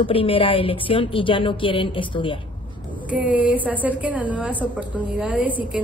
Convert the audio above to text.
Primera elección y ya no quieren estudiar. Que se acerquen a nuevas oportunidades y que